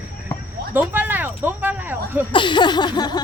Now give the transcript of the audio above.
너무 빨라요. 너무 빨라요.